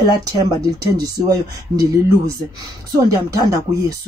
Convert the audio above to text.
Elaa themba ndilithenjisiweyo ndililuze. So ndiyamthanda kuYesu.